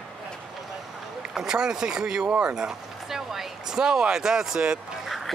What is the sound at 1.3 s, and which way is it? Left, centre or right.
Speech, centre.